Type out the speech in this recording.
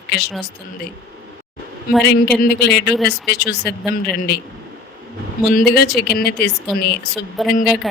Notification వస్తుంది. మరి ఇంకెందుకు లేటు, రెసిపీ చూసేద్దాం రండి. ముందుగా చికెన్ని తీసుకొని శుభ్రంగా.